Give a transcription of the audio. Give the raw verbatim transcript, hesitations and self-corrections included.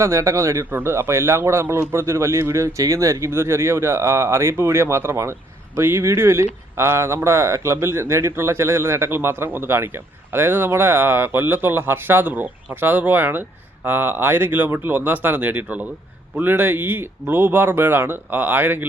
നേട്ടങ്ങൾ നേടിയിട്ടുണ്ട്. അപ്പോൾ എല്ലാം കൂടെ നമ്മൾ ഉൾപ്പെടുത്തി ഒരു വലിയ വീഡിയോ ചെയ്യുന്നതായിരിക്കും. ഇതൊരു ചെറിയ ഒരു ആ, അറിയിപ്പ് വീഡിയോ മാത്രമാണ്. അപ്പോൾ ഈ വീഡിയോയിൽ നമ്മുടെ ക്ലബ്ബിൽ നേടിയിട്ടുള്ള ചില ചില നേട്ടങ്ങൾ മാത്രം ഒന്ന് കാണിക്കാം. അതായത് നമ്മുടെ ആ, കൊല്ലത്തുള്ള ഹർഷാദ് ബ്രോ, ഹർഷാദ് ബ്രോ ആണ് ആ, ആയിരം കിലോമീറ്ററിൽ ഒന്നാം സ്ഥാനം നേടിയിട്ടുള്ളത്. പുള്ളിയുടെ ഈ ബ്ലൂ ബാർ ബേഡാണ് ആയിരം കിലോ.